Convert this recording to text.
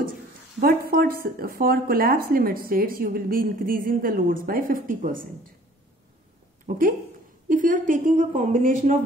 But for collapse limit states, you will be increasing the loads by 50%. Okay. If you are taking a combination of